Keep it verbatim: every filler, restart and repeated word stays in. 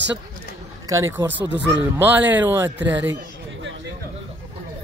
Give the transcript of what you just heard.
Cane Corso دوزو للمالينو الدراري.